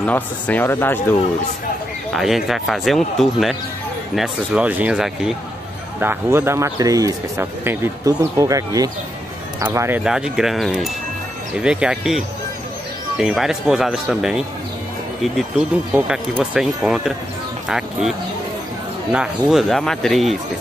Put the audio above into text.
Nossa Senhora das Dores. A gente vai fazer um tour, né? Nessas lojinhas aqui da Rua da Matriz, pessoal, que tem de tudo um pouco aqui. A variedade grande. E vê que aqui tem várias pousadas também. E de tudo um pouco aqui você encontra aqui na Rua da Matriz, pessoal.